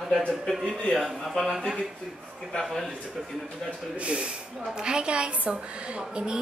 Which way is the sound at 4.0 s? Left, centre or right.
Right.